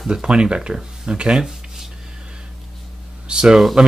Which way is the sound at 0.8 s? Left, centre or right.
Right.